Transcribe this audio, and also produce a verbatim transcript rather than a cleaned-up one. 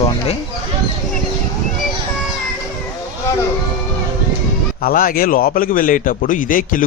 చూడండి. అలాగే లోపలికి వెళ్ళేటప్పుడు ఇదే కిలు.